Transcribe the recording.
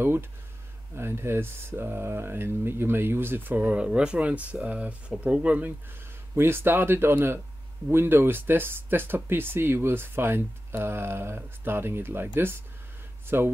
And you may use it for a reference for programming. When you start it on a Windows desktop PC, you will find starting it like this. So.